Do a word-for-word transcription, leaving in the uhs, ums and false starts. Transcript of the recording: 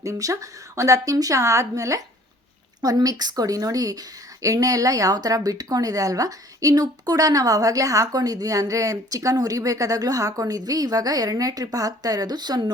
ನಿಮಿಷ. ಒಂದು ಹತ್ತು ನಿಮಿಷ ಆದಮೇಲೆ ಒಂದು ಮಿಕ್ಸ್ ಕೊಡಿ. ನೋಡಿ, ಎಣ್ಣೆ ಎಲ್ಲ ಯಾವ ಥರ ಬಿಟ್ಕೊಂಡಿದೆ ಅಲ್ವಾ. ಇನ್ನು ಉಪ್ಪು ಕೂಡ ನಾವು ಆವಾಗಲೇ ಹಾಕ್ಕೊಂಡಿದ್ವಿ, ಅಂದರೆ ಚಿಕನ್ ಹುರಿಬೇಕಾದಾಗಲೂ ಹಾಕ್ಕೊಂಡಿದ್ವಿ. ಇವಾಗ ಎರಡನೇ ಟ್ರಿಪ್ ಹಾಕ್ತಾ ಇರೋದು. ಸೊ.